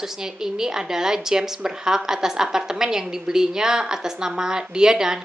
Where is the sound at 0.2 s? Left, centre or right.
Centre.